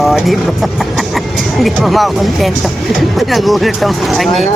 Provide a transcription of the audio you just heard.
Oh, di ba? Hindi pa makontento. Nagulat ang mukha niya.